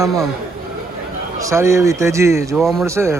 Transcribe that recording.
આમાં સારી એવી તેજી જોવા મળશે.